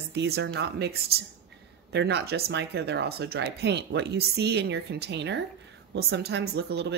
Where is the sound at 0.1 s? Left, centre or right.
Right.